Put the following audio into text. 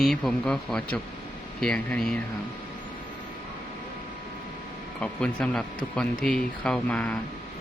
นี้ผมก็ขอจบเพียงเท่านี้นะครับ ขอบคุณสำหรับทุกคนที่เข้ามา